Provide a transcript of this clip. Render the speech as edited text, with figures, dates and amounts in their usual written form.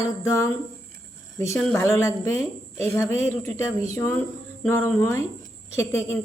আলুর দম ভীষণ ভালো লাগবে। এইভাবে রুটিটা ভীষণ নরম হয় খেতে কিন্তু।